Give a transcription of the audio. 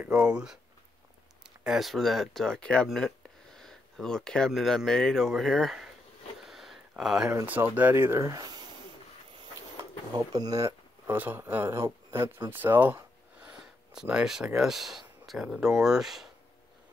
Goes. As for that cabinet, the little cabinet I made over here, I haven't sold that either. I'm hoping that I hope that would sell. It's nice, I guess. It's got the doors.